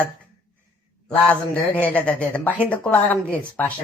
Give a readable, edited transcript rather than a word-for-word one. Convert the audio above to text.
Lazım deyil, elə də dedim. Bax indi qulağım dinc, başım.